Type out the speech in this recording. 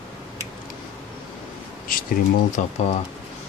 4 болта по